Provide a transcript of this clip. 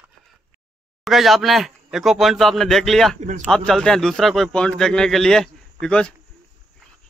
Guys आपने एको point तो आपने देख लिया, अब चलते हैं दूसरा कोई पॉइंट देखने के लिए, because.